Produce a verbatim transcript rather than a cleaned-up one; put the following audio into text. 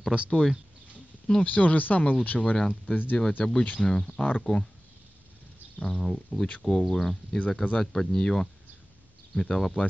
Простой. Но все же самый лучший вариант — это сделать обычную арку э, лучковую и заказать под нее металлопластиковую.